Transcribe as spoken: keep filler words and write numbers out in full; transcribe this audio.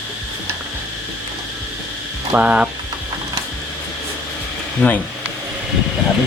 ปาบ หน่อย นะครับ